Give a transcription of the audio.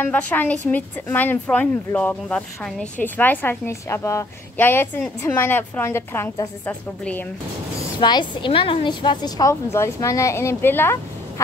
Wahrscheinlich mit meinen Freunden vloggen, wahrscheinlich. Ich weiß halt nicht, aber ja, jetzt sind meine Freunde krank, das ist das Problem. Ich weiß immer noch nicht, was ich kaufen soll. Ich meine, in dem Billa